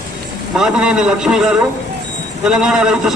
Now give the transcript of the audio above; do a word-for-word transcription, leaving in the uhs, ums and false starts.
మాదినేని లక్ష్మి గారు, తెలంగాణ రైతు.